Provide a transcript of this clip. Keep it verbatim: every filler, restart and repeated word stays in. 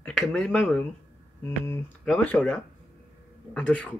I come in my room, mm, got my soda, and to school.